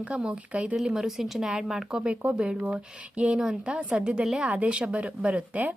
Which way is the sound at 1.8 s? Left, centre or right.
Right.